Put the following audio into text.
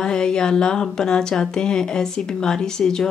है। या अल्लाह, हम पनाह चाहते हैं ऐसी बीमारी से जो।